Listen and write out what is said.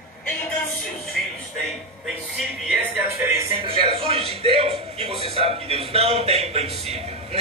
Então, se os filhos têm princípio, e essa é a diferença entre Jesus e Deus, e você sabe que Deus não tem princípio.